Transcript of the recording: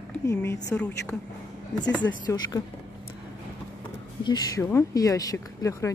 И имеется ручка. Здесь застежка. Еще ящик для хранения.